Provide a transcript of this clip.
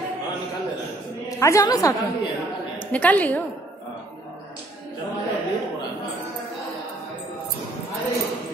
हाँ, निकाल ले रहा है। आ जाओ ना साथ में, निकाल लियो। हाँ। चलो, लेट हो रहा है ना।